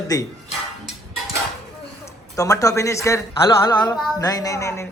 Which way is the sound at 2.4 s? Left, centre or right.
Centre.